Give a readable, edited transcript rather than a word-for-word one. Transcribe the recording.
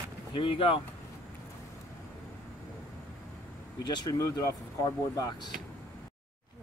Here you go. We just removed it off of a cardboard box.